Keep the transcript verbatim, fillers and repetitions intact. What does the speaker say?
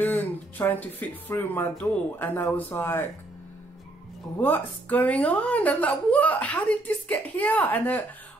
Trying to fit through my door, and I was like, what's going on? I'm like, what? How did this get here? And uh,